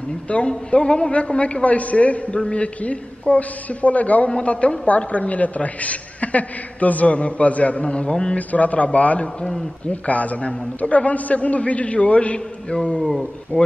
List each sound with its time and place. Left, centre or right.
0.3 s a man's voice: left
8.4 s a man's voice: left
9.4 s a man's voice: centre
9.8 s a man's voice: left
13.0 s a man's voice: centre